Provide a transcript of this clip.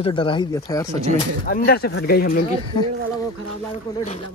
तो डरा ही दिया था यार सच में, अंदर से फट गई हम लोग की। पेड़ वाला वो खराब लगा कोनो ढीला।